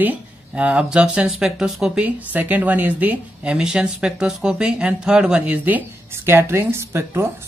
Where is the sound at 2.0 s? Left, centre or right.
Right.